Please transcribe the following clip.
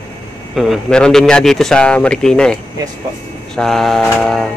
Meron din nga dito sa Marikina eh. Yes po. Sa